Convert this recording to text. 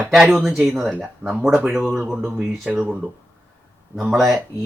മറ്റാരും ഒന്നും ചെയ്യുന്നതല്ല, നമ്മുടെ പിഴവുകൾ കൊണ്ടും വീഴ്ചകൾ കൊണ്ടും നമ്മളെ.